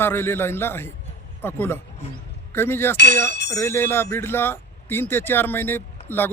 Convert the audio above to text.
Railway लाईनला आहे अकोला. कमी जास्त या रेल्वेला बीडला 3 ते 4 महिने लागू.